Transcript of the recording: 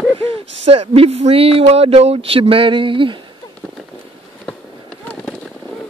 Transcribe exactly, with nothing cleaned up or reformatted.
Set me free, why don't you, Matty?